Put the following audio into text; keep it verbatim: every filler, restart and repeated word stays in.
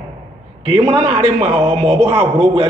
Ka ị mara narị ma ọ ma ọ bụ ha gwụrụ ụgwọ ya.